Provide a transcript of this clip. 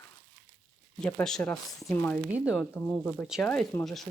Я перший раз знімаю відео, тому вибачаюсь, може, щось.